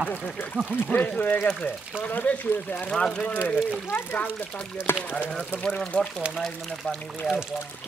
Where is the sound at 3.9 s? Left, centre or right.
Left.